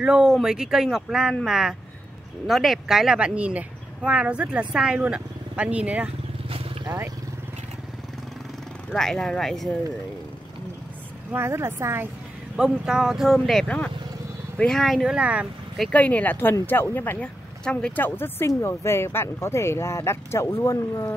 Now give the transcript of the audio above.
Lô mấy cái cây ngọc lan mà nó đẹp cái là bạn nhìn này, hoa nó rất là sai luôn ạ. Bạn nhìn thấy nào. Đấy. Loại là loại hoa rất là sai, bông to thơm đẹp lắm ạ. Với hai nữa là cái cây này là thuần chậu nhé bạn nhé. Trong cái chậu rất xinh rồi, về bạn có thể là đặt chậu luôn.